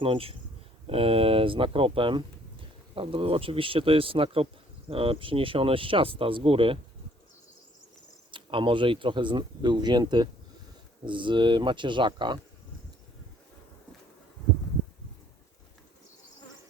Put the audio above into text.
Z nakropem. Oczywiście to jest nakrop przyniesiony z ciasta, z góry, a może i trochę był wzięty z macierzaka.